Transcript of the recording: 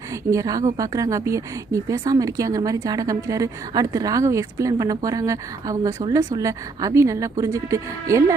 இங்கே ராகவ் பார்க்குறாங்க அபியை, நீ பேசாமல் இருக்கியாங்கிற மாதிரி ஜாடை காமிக்கிறாரு. அடுத்து ராகவ் எக்ஸ்பிளைன் பண்ண போகிறாங்க. அவங்க சொல்ல சொல்ல அபி நல்லா புரிஞ்சுக்கிட்டு எல்லா.